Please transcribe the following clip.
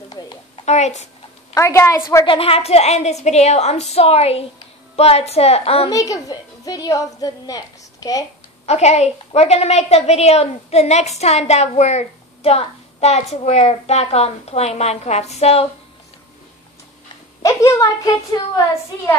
The video. Alright. Alright, guys, we're gonna have to end this video. I'm sorry, but we'll make a video of the next, okay? Okay, we're gonna make the video the next time that we're done, that we're back on playing Minecraft. So, if you like it to see